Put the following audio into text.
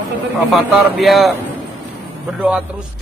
Avatar dia berdoa terus.